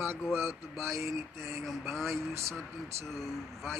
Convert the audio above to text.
I go out to buy anything, I'm buying you something too.